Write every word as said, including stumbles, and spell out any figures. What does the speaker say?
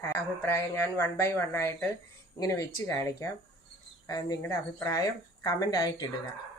അഭിപ്രായം ഞാൻ one by one ആയിട്ട് ഇങ്ങനെ വെച്ച് കാണിക്കാം. നിങ്ങളുടെ അഭിപ്രായം കമൻ്റായിട്ടിടുക.